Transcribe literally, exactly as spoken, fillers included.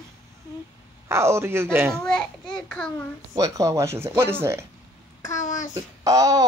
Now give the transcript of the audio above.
How old are you again? What car wash? What car wash is it? What is that? Car wash. Oh.